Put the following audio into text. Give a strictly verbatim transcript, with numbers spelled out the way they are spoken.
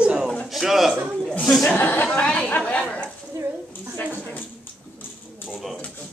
So. Shut up. All right, whatever. Hold on.